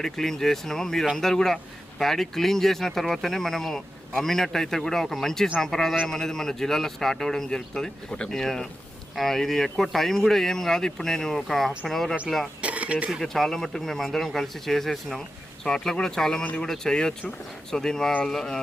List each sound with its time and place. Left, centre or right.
0.0 s speech: centre
12.6 s a sound: right
13.2 s speech: centre
16.4 s speech: left
16.6 s speech: centre